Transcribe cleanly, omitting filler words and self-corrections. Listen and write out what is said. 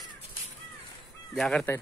జాగ్రత్త.